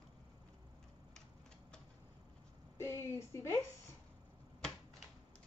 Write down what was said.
Basey base.